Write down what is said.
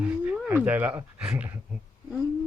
หายใจแล้ว อืม